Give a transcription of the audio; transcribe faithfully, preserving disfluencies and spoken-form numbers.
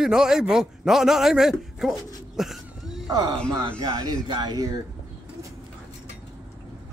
No, hey, bro. No, no, hey, man. Come on. Oh my God, this guy here.